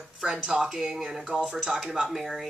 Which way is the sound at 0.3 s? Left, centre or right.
Centre.